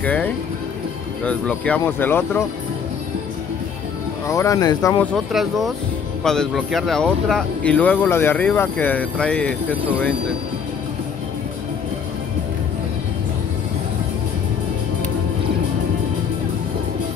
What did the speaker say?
Ok. Desbloqueamos el otro. Ahora necesitamos otras dos para desbloquear la otra y luego la de arriba que trae 120.